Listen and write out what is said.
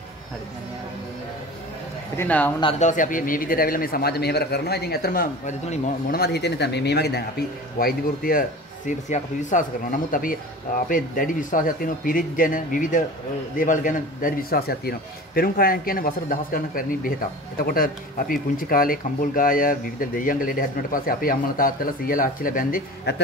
හරි. ඉතින් ඔන්න අද දවසේ අපි මේ විදිහට ඇවිල්ලා මේ සමාජ මෙහෙවර කරනවා. ඉතින් ඇත්තටම වෛද්‍යතුමනි මොනවද හිතෙන්නේ දැන් මේ වගේ දැන් අපි වෛද්‍ය වෘත්තිය 100%ක් අපි විශ්වාස කරනවා. නමුත් අපි අපේ දැඩි විශ්වාසයක් තියෙනවා පිරිත් ගැන, විවිධ දේවල් ගැන දැඩි විශ්වාසයක් තියෙනවා. පෙරුම් කායන් කියන්නේ වසර දහස් ගණනක් පැරණි බෙහෙතක්. එතකොට අපි පුංචි කාලේ කම්බුල් ගාය විවිධ දෙයියන්ගේ ලෙඩ හැදුනට පස්සේ අපේ අම්මලා තාත්තලා සීයලා ආච්චිලා බැන්දේ. ඇත්තටම.